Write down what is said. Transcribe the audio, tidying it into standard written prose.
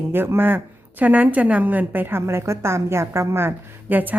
เยอะมาก ฉะนั้นจะนำเงินไปทำอะไรก็ตามอย่าประมาทอย่าใช้